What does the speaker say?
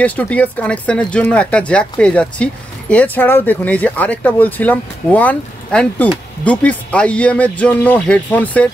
TS to TS কানেকশনের জন্য একটা Jack পেয়ে যাচ্ছি। এছাড়াও দেখুন, এই যে আরেকটা বলছিলাম 1 and 2, দু পিস আইএম এর জন্য হেডফোন সেট।